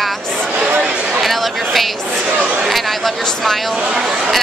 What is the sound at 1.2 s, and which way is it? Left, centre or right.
Speech, centre.